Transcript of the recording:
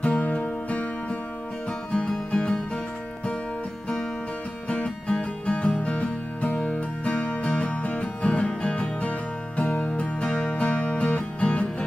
(no speech)